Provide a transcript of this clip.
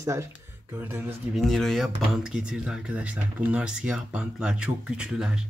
Gördüğünüz gibi Niloya bant getirdi arkadaşlar. Bunlar siyah bantlar, çok güçlüler.